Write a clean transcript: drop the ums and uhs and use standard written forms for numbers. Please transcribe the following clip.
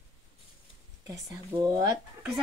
Kasabot?